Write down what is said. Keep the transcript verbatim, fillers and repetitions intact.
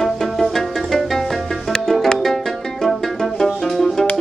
(no speech)